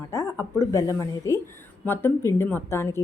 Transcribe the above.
అప్పుడు బెల్లం అనేది మొత్తం పిండి మొత్తానికి.